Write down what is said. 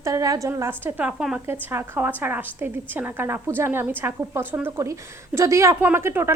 ইফতারের আয়োজন। লাস্টে তো আপু আমাকে চা খাওয়া ছাড়া আসতেই দিচ্ছে না, কারণ আপু জানে আমি চা খুব পছন্দ করি। যদিও আপু আমাকে টোটাল।